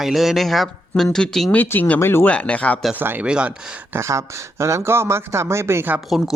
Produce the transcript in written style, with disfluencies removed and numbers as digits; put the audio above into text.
เลยนะครับ มันคือจริงไม่จริงอะไม่รู้แหละนะครับ แต่ใส่ไว้ก่อนนะครับดังนั้นก็มักทำให้เป็นครับคนกลุ่ม